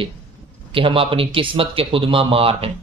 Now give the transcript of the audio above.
कि हम अपनी किस्मत के खुद मार हैं।